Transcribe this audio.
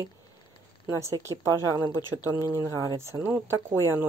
На всякий пожарный, бо что-то он мне не нравится. Ну, вот такое оно.